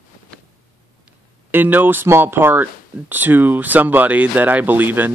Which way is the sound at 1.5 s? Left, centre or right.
Right.